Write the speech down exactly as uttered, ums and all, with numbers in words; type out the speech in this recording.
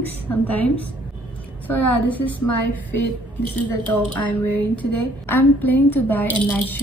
Sometimes. So yeah, this is my fit. This is the top I'm wearing today. I'm planning to buy a nice.